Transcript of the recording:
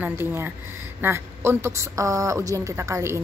Nantinya. Nah, untuk ujian kita kali ini.